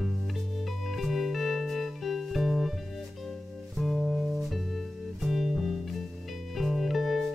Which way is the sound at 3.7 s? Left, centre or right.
Centre.